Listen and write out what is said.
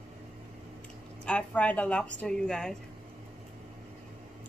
I fried the lobster, you guys.